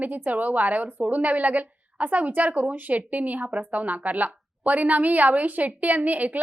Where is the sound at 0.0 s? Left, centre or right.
Right.